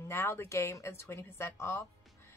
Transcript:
Now the game is 20% off.